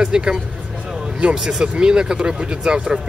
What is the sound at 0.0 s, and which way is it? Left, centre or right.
Speech, centre.